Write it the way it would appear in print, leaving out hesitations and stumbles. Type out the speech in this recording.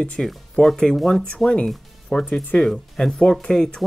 4K 120 422, and 4K